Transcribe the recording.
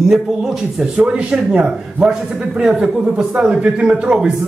Не вийде. Сьогоднішнього дня ваше це підприємство, яке ви поставили п'ятиметровий.